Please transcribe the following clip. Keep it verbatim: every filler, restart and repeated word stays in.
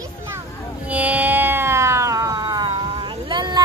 Yeah. Lala.